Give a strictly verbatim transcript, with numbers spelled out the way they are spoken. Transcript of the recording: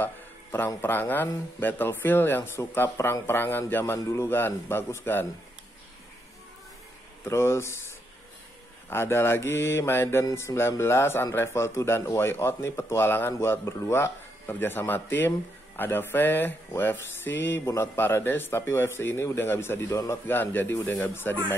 Perang-perangan Battlefield yang suka perang-perangan zaman dulu kan, bagus kan. Terus ada lagi Madden sembilan belas, Unravel dua dan A Way Out nih, petualangan buat berdua kerja sama tim. Ada V, U F C, Burnout Paradise, tapi U F C ini udah nggak bisa di-download kan, jadi udah nggak bisa dimainin.